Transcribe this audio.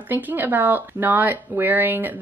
Thinking about not wearing